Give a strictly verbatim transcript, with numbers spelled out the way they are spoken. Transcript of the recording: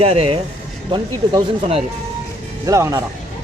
Twenty two thousand சொன்னார். இதெல்லாம் வாங்கினாராம்.